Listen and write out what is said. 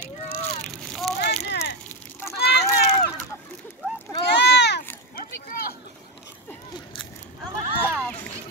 Yeah.